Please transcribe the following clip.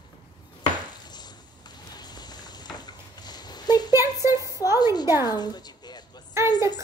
My pants are falling down and the